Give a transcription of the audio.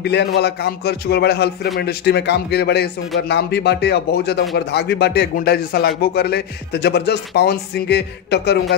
Villain वाला काम कर चुकल बड़े, हर फिल्म इंडस्ट्री में काम के बड़े, ऐसे उनकर नाम भी बाटे और बहुत ज्यादा उनकर धाक भी बाटे, गुंडा जैसा लागबो करले। तो जबरदस्त पवन सिंह के टक्कर उनका।